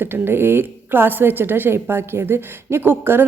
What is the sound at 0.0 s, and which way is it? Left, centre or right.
A woman's voice, right.